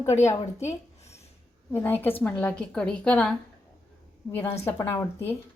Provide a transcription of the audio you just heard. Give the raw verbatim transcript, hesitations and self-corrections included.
कढी आवडती. विनायकच म्हणला की कढी करा, विरांशला पण आवडती.